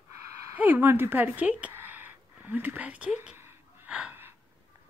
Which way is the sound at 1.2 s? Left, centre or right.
Right.